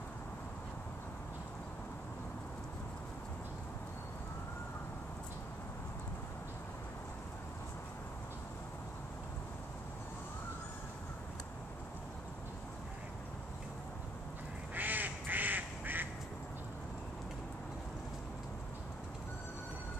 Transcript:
(no speech)